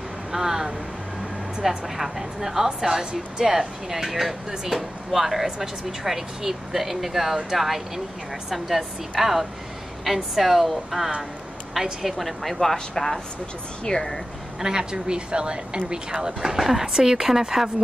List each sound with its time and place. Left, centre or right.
0.3 s a woman's voice: centre
14.6 s speech: centre
16.3 s a woman's voice: centre